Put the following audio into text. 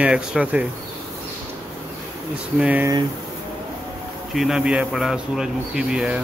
Extra थे। इसमें चीना भी है पड़ा, सूरजमुखी भी है।